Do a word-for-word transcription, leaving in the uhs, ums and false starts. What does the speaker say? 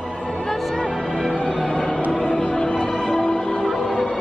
I'm not sure.